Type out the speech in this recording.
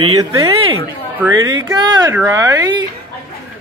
Do you think? Pretty good, right?